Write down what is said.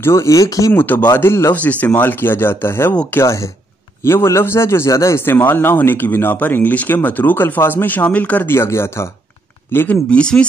जो एक ही मुतबादिल लफ्ज़ इस्तेमाल किया जाता है वो क्या है? ये वो लफ्ज़ है जो ज़्यादा इस्तेमाल ना होने की बिना पर इंग्लिश के मतरूक अल्फाज में शामिल कर दिया गया था, लेकिन 20वीं।